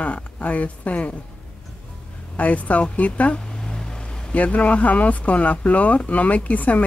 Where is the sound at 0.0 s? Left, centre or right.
Left.